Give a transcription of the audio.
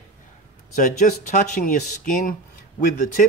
So just touching your skin with the tip.